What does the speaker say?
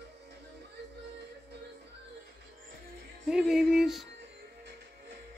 Hey, babies.